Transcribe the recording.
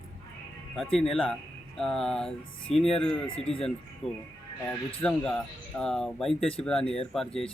ప్రతి నెల సీనియర్ సిటిజన్కు ఉచితంగా వైద్య శిబిరాన్ని ఏర్పాటు చేసి.